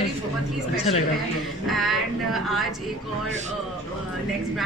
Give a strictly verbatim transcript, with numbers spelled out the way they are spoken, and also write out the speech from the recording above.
बहुत ही स्पेशल है एंड आज एक और नेक्स्ट।